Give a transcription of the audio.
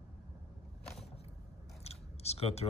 Let's go through.